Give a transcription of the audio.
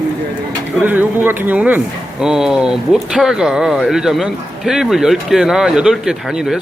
그래서 요거 같은 경우는 모타가 예를 들자면 테이블 10개나 8개 단위로.